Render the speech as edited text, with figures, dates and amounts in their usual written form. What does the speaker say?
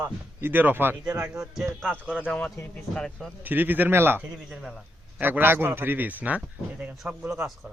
ঈদের অফার। ঈদের আগে হচ্ছে কাজ করা জামা, three piece collection. Three পিসের মেলা। থ্রি পিসের মেলা। একবারে আগুন থ্রি পিস না? এই দেখেন, সবগুলো কাজ করা।